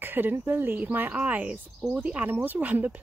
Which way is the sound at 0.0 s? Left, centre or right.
Right.